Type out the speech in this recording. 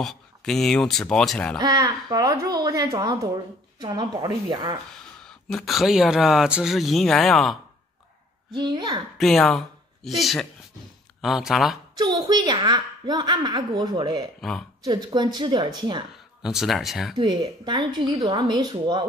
给你用纸包起来了。哎，包了之后我才装到兜，装到包里边儿。那可以啊，这是银元呀。银元。对呀，1000啊，咋了？这我回家，然后俺妈跟我说的。啊。这管值点钱。能值点钱。对，但是具体多少没说。